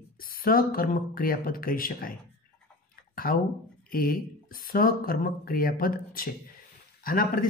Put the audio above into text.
સકર્મક ક્રિયાપદ કહી શકાય. ખાવું એ સકર્મક ક્રિયાપદ છે. આના પરથી.